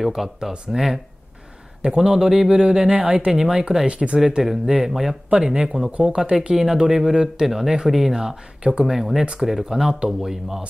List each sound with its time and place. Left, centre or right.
0.0 s speech: centre
2.6 s speech: right
3.3 s speech: centre
3.8 s speech: right
4.4 s speech: centre; by 6.5 s right
6.5 s speech: centre
8.8 s speech: centre